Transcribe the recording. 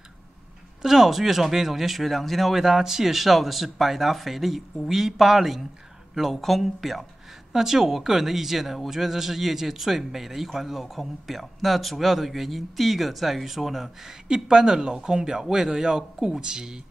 大家好，我是悦手网编辑总监徐良，今天要为大家介绍的是百达翡丽5180镂空表。那就我个人的意见呢，我觉得这是业界最美的一款镂空表。那主要的原因，第一个在于说呢，一般的镂空表为了要顾及